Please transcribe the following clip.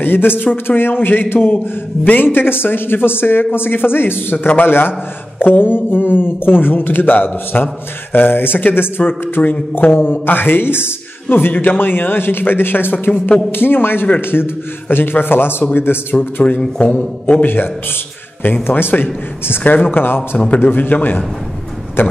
E destructuring é um jeito bem interessante de você conseguir fazer isso, você trabalhar com um conjunto de dados. Tá? Isso aqui é destructuring com arrays. No vídeo de amanhã a gente vai deixar isso aqui um pouquinho mais divertido. A gente vai falar sobre destructuring com objetos. Então é isso aí. Se inscreve no canal para você não perder o vídeo de amanhã.